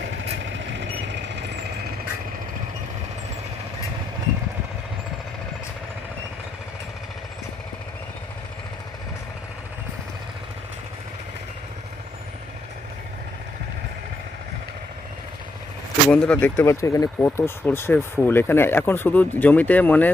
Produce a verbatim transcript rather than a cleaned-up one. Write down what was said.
তো বন্ধুরা দেখতে পাচ্ছ এখানে কত সর্ষের ফুল। এখানে এখন শুধু জমিতে মানে।